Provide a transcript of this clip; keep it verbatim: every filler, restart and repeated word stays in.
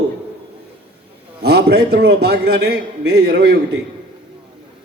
ఆ ప్రయత్నంలో భాగంగానే మే ఇరవై ఒకటి.